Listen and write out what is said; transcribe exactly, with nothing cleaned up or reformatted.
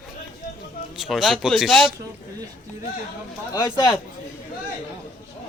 ছয়শো পঁচিশ। ওই স্যার।